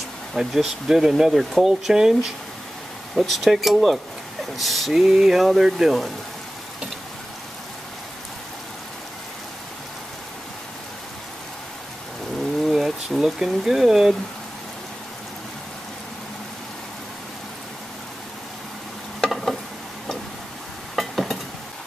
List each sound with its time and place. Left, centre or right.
0.3 s speech: centre
3.2 s speech: centre
5.0 s speech: centre
5.4 s speech: centre
12.6 s speech: centre
19.2 s stir: centre
20.9 s a sound: centre